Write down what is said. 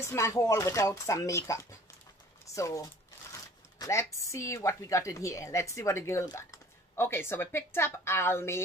This is my haul without some makeup. So let's see what we got in here. Let's see what the girl got. Okay, so we picked up Almay.